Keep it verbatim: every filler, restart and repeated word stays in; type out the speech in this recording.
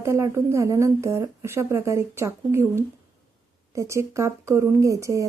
आता लाटून झाल्यानंतर अशा प्रकारे एक चाकू घेऊन त्याचे काप करून घ्यायचे.